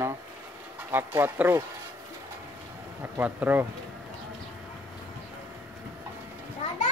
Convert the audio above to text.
No? Aquatro. Aquatro.